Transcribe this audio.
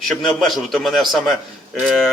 Щоб не обмежувати мене саме.